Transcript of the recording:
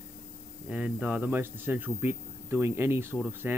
And the most essential bit doing any sort of